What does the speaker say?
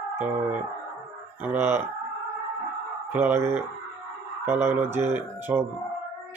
তো আমরা খোলার আগে পাল্লাগুলো যে সব।